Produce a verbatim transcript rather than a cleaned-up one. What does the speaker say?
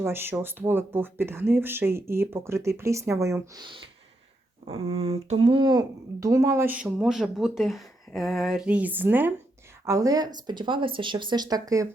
Що стволик був підгнивший і покритий пліснявою. Тому думала, що може бути різне, але сподівалася, що все ж таки.